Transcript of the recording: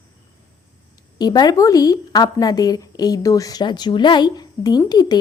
এবার বলি আপনাদের এই 2রা জুলাই দিনটিতে।